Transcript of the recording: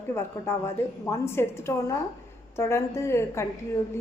Work out ஆகாது. Once எடுத்துட்டோன்னா தொடர்ந்து continuously.